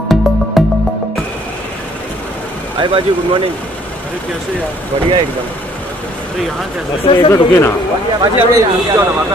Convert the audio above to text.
हाय बाजी, good morning. अरे कैसे यार? बढ़िया एकदम। अरे यहाँ कैसे? एक मिनट रुकिए ना। बाजी, हम रुक जाओ ना।